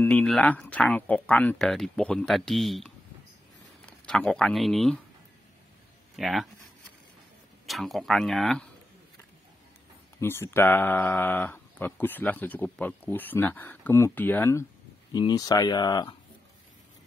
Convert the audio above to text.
Inilah cangkokan dari pohon tadi. Cangkokannya ini ya. Cangkokannya ini sudah bagus lah, sudah cukup bagus. Nah, kemudian ini saya